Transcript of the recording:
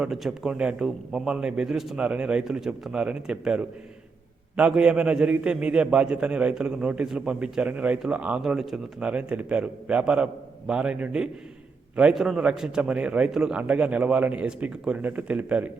చోట చెప్పుకోండి అంటూ మమ్మల్ని బెదిరిస్తున్నారని రైతులు చెబుతున్నారని చెప్పారు. నాకు ఏమైనా జరిగితే మీదే బాధ్యతని రైతులకు నోటీసులు పంపించారని రైతులు ఆందోళన చెందుతున్నారని తెలిపారు. వ్యాపార బారి నుండి రైతులను రక్షించమని, రైతులకు అండగా నిలవాలని ఎస్పీకి కోరినట్టు తెలిపారు.